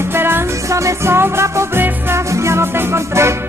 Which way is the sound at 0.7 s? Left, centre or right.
Right.